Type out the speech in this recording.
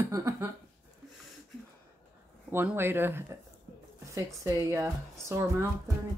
One way to fix a sore mouth or anything.